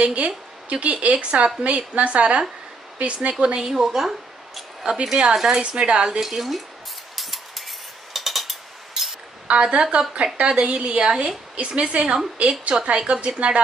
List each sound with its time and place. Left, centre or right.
0.0 s a woman's voice: right
3.6 s speech: centre
4.8 s speech: centre
5.6 s a woman's voice: right
6.0 s speech: centre
7.2 s mechanisms: centre
9.5 s a woman's voice: right